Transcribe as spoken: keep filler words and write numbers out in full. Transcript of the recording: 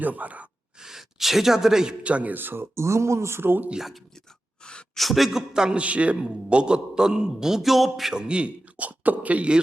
기념하라. 제자들의 입장에서 의문스러운 이야기입니다. 출애굽 당시에 먹었던 무교병이 어떻게 예수